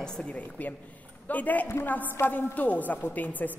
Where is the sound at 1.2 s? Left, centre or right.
Left.